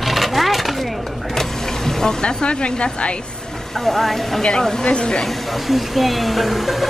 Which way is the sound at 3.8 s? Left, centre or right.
Centre.